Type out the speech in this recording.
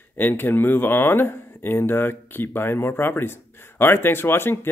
and can move on and keep buying more properties. All right, thanks for watching.